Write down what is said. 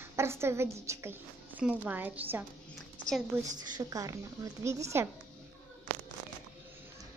Простой водичкой смывает все. Сейчас будет шикарно. Вот видите?